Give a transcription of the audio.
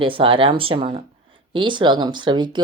സാരാംശമാണ്. ഈ ശ്ലോകം ശ്രവിക്കുക.